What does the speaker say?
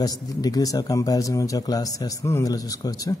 Degrees of comparison గురించి ఒక class చేస్తాం, అందులో చూసుకోవచ్చు.